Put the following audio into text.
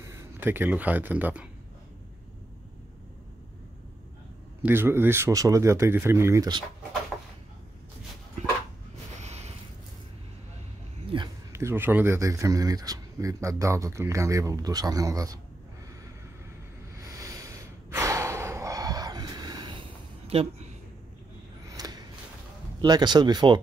Take a look how it ended up. This was already at 83 millimeters. Yeah, this was already at 83 millimeters. I doubt that we're gonna be able to do something on that. Yep. Like I said before,